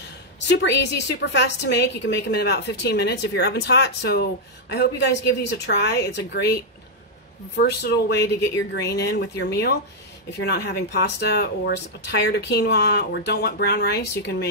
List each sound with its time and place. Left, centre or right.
0.5 s a woman's voice: left